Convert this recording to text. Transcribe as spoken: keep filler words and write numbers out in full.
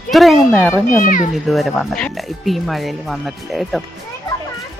ഇത്രയങ്ങ് നിറഞ്ഞൊന്നും പിന്നെ ഇതുവരെ വന്നിട്ടില്ല. ഇപ്പം ഈ മഴയിൽ വന്നിട്ടില്ല കേട്ടോ.